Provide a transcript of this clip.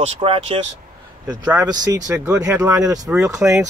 No scratches. The driver's seat's a good headliner. It's real clean.